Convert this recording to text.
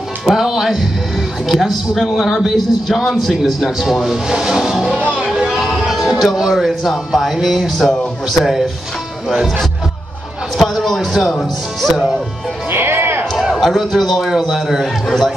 Well, I guess we're gonna let our bassist John sing this next one. Don't worry, it's not by me, so we're safe. But it's by the Rolling Stones, so. Yeah! I wrote their lawyer a letter. It was like,